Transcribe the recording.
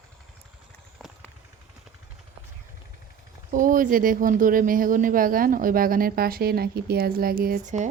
ওই যে দেখুন দূরে মেহগনি বাগান, ওই বাগানের পাশেই নাকি পেঁয়াজ লাগিয়েছে।